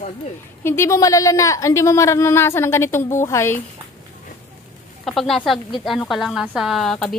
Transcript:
Hindi mo mararanasan ang ganitong buhay kapag nasa ano ka lang, nasa.